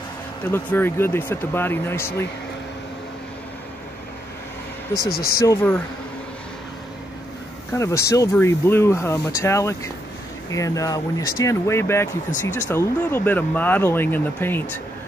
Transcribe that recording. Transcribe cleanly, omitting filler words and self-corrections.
They look very good. They fit the body nicely. This is a silver, kind of a silvery blue metallic. And when you stand way back, you can see just a little bit of modeling in the paint.